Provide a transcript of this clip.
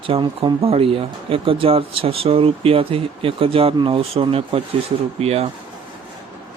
જામખંભાળિયા 1600 રૂપિયાથી 1925 રૂપિયા.